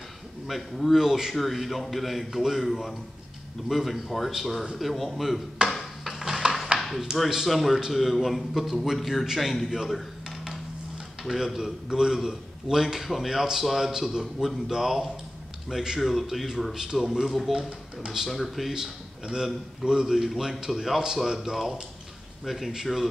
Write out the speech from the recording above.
Make real sure you don't get any glue on the moving parts or it won't move. It's very similar to when we put the wood gear chain together. We had to glue the link on the outside to the wooden dowel, make sure that these were still movable in the centerpiece, and then glue the link to the outside dowel, making sure that